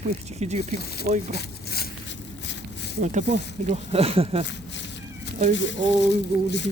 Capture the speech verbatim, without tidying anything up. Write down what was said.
기지개 피고, 어이구. 어, 태풍, 이리 와. 아이고, 어이구, 우리.